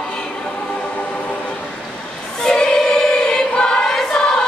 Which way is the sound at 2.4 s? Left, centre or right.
Centre.